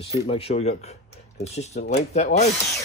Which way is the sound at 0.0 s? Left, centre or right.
Left.